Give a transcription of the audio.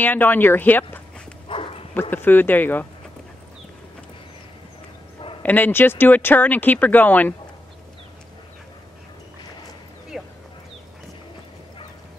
Hand on your hip with the food. There you go. And then just do a turn and keep her going. Heel.